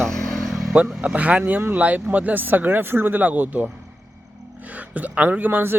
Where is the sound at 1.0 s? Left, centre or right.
Right.